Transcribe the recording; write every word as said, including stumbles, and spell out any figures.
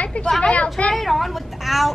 But I will try it on without.